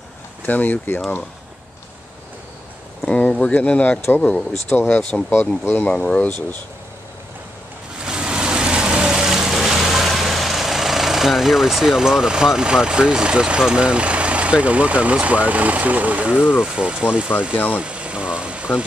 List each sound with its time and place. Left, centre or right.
0.5 s speech: left
3.1 s a sound: left
3.5 s speech: left
4.4 s speech: centre
4.8 s speech: left
8.0 s vehicle: centre
17.6 s engine: right